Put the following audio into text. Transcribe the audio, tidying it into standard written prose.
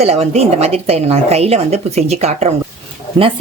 இதில் வந்து இந்த மாதிரி நான் கையில் வந்து செஞ்சு காட்டுறேன். என்ன.